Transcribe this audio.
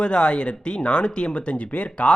20,485 பேர்.